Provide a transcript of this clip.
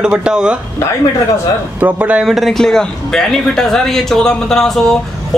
दुपट्टा होगा 2.5 मीटर का sir, proper 2.5 metre निकलेगा। बेनिफिट है सर, ये 1400-1500।